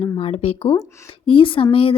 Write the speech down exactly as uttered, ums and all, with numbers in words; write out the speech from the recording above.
ಮಾಡಬೇಕು. ಈ ಸಮಯದ.